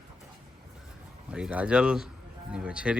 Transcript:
મારી રાજલ ની વછેરી.